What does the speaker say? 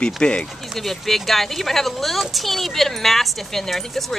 Be big. He's going to be a big guy. I think he might have a little teeny bit of Mastiff in there. I think that's where